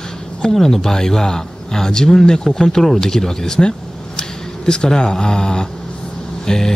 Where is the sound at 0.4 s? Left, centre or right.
Centre.